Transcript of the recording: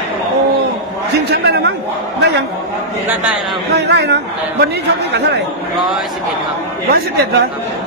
โอ้ชิงแชมป์ได้แล้วมั้งได้ยัง ได้แล้ว ได้นะวันนี้ชกที่กันเท่าไหร่ 111ครับ 111เหรอ